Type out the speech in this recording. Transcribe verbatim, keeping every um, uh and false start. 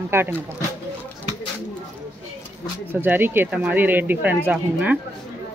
காட்டுங்கப்பா. So ஜரிக்கு ஏற்ற மாதிரி rate difference ஆகுங்க.